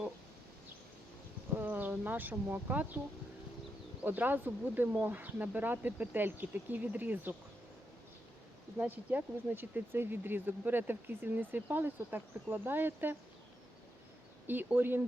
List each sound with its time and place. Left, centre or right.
1.5 s speech: right
4.0 s speech: right
8.8 s speech: right
14.4 s speech: right